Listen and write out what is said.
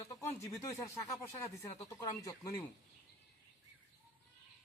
যতক্ষণ জীবিত হয়েছে আর শাখা প্রশাখা দিছে না, ততক্ষণ আমি যত্ন নিব।